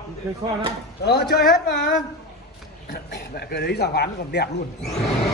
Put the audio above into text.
Chơi son á? Ờ, chơi hết mà. Mẹ cái đấy ra bán còn đẹp luôn.